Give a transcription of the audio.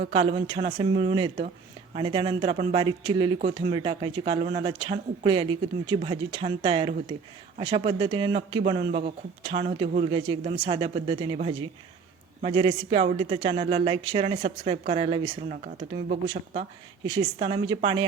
कालवण छान असं मिळून येतं. आणि त्यानंतर आपण बारीक चिरलेली कोथिंबीर टाकायची. कालवणाला छान उकळी आली की तुमची भाजी छान तयार होते. अशा पद्धतीने नक्की बनवून बघा, खूप छान होते हुलग्याची एकदम साध्या पद्धतीने भाजी. माझी रेसिपी आवडली तर चॅनलला लाईक, शेअर आणि सबस्क्राईब करायला विसरू नका. आता तुम्ही बघू शकता, हे शिजताना मी जे पाणी